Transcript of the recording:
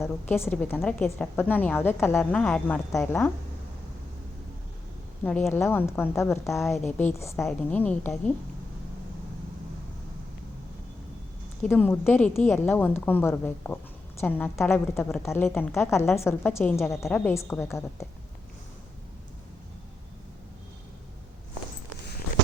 ಕೇಸರಿ ಬೇಕಂದರೆ ಕೇಸರಿ ಹಾಕ್ಬೋದು. ನಾನು ಯಾವುದೇ ಕಲರ್ನ ಆ್ಯಡ್ ಮಾಡ್ತಾಯಿಲ್ಲ. ನೋಡಿ, ಎಲ್ಲ ಹೊಂದ್ಕೊತ ಬರ್ತಾ ಇದೆ. ಬೇಯಿಸ್ತಾ ಇದ್ದೀನಿ ನೀಟಾಗಿ. ಇದು ಮುದ್ದೆ ರೀತಿ ಎಲ್ಲ ಹೊಂದ್ಕೊಂಬರ್ಬೇಕು, ಚೆನ್ನಾಗಿ ತಳ ಬಿಡ್ತಾ ಬರುತ್ತೆ. ಅಲ್ಲಿ ತನಕ ಕಲರ್ ಸ್ವಲ್ಪ ಚೇಂಜ್ ಆಗೋ ಥರ ಬೇಯಿಸ್ಕೋಬೇಕಾಗುತ್ತೆ.